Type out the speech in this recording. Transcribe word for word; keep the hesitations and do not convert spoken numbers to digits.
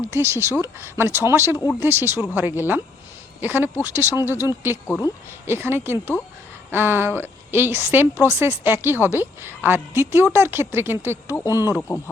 ঊর্ধ্বে শিশুর, মানে ছ মাসের ঊর্ধ্বে শিশুর ঘরে গেলাম। এখানে পুষ্টি সংযোজন ক্লিক করুন। এখানে কিন্তু এই সেম প্রসেস একই হবে, আর দ্বিতীয়টার ক্ষেত্রে কিন্তু একটু অন্যরকম হবে।